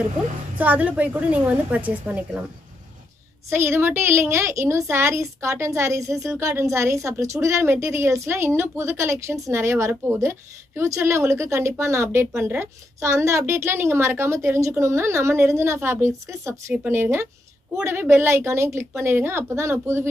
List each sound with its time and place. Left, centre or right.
0.6 s a woman's voice: right
3.4 s a woman's voice: right
4.8 s a woman's voice: right
7.6 s a woman's voice: right
10.8 s a woman's voice: right
13.0 s a woman's voice: right
16.1 s a woman's voice: right
16.9 s a woman's voice: right